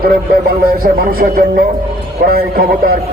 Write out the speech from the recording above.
বাংলাদেশের মানুষের জন্য ক্রয় ক্ষমতার।